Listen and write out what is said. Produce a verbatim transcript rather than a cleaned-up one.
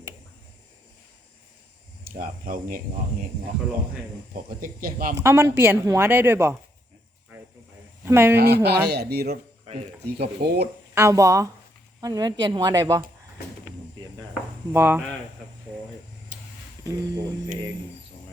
ครับเราเงะเงาะเงะเงาะ เขาร้องไห้ พอก็เจ๊กเจ๊บ้าม เอามันเปลี่ยนหัวได้ด้วยบ่ ไปต้องไป ทำไมมันมีหัว ไอ้ดีรถสีข้าวโพด เอาบอมันมันเปลี่ยนหัวได้บ่ เปลี่ยนได้ บอ ได้ครับขอให้ โอนเพลงสอง